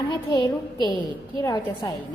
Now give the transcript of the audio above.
ให้เทลูกเกดที่เราจะใส่